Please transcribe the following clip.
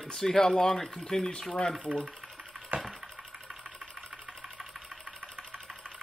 And see how long it continues to run for.